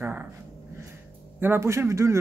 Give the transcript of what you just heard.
Grave. Dans la prochaine vidéo, nous